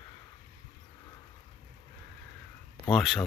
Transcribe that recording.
Maşallah.